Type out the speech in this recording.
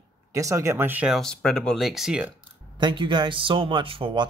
Guess I'll get my share of spreadable legs here. Thank you guys so much for watching.